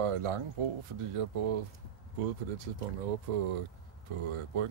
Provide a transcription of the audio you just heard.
Langebro, fordi jeg boede på det tidspunkt over på Bryggen.